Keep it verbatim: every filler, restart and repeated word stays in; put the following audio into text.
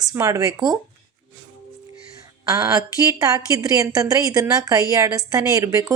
ಮಾಡಬೇಕು. ಅಕ್ಕಿ ಹಿಟ್ಟು ಹಾಕಿದ್ರಿ ಅಂತಂದರೆ ಇದನ್ನು ಕೈ ಆಡಿಸ್ತಾನೆ ಇರಬೇಕು.